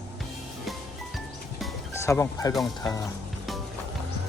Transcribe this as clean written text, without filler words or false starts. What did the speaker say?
사방팔방 다.